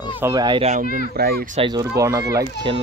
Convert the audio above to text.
सबै आइरहेको हुन्छन् प्रायः एक्सर्साइजहरू गर्नको लागि, खेल्न।